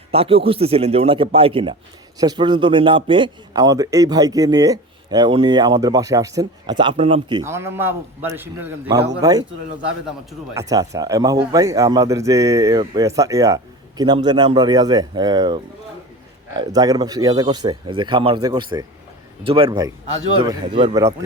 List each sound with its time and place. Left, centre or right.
0.1 s a man's voice: right